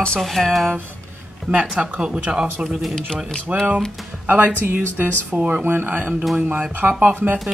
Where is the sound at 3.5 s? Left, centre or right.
Right.